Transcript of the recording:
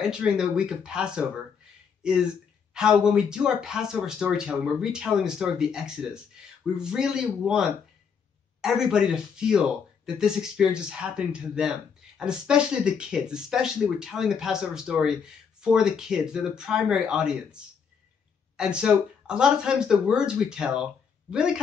Entering the week of Passover is how when we do our Passover storytelling, we're retelling the story of the Exodus. We really want everybody to feel that this experience is happening to them, and especially the kids, especially we're telling the Passover story for the kids. They're the primary audience. And so a lot of times the words we tell really kind